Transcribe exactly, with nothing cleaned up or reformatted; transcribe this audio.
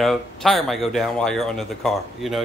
You know, tire might go down while you're under the car. You know,